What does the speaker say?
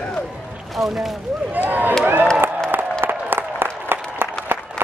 Oh no.